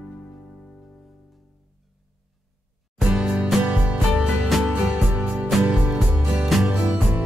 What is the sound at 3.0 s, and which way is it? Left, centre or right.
Music, centre.